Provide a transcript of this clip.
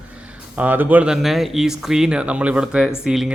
അതുപോലെ തന്നെ ഈ സ്ക്രീന് നമ്മളിവിടുത്തെ സീലിംഗ്.